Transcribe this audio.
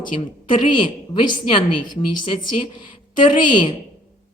Потім 3 весняних місяці, 3.